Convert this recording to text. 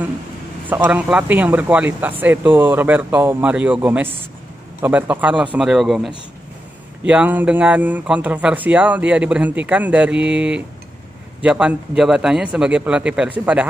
Seorang pelatih yang berkualitas yaitu Roberto Carlos Mario Gomez, yang dengan kontroversial dia diberhentikan dari jabatannya sebagai pelatih Persib. Padahal